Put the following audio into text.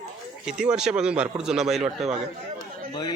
किती वर्षापासून? भरपूर जुना बैल वाटतोय वाघ. बैल.